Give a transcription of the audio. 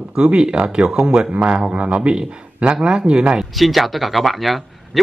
Cứ bị kiểu không mượt mà hoặc là nó bị lag lag như thế này. Xin chào tất cả các bạn nhé. Những